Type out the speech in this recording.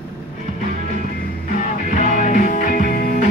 (no speech)